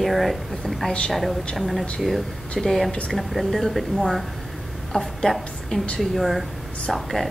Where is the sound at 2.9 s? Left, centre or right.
Left.